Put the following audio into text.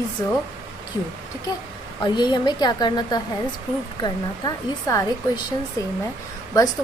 Is a cube, ठीक है। और यही हमें क्या करना था, हेंस प्रूव करना था। ये सारे क्वेश्चन सेम है, बस।